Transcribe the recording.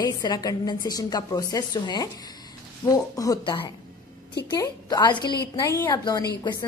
इस तरह कंडेंसेशन का प्रोसेस जो है वो होता है। ठीक है, तो आज के लिए इतना ही। आप लोगों ने ये क्वेश्चन।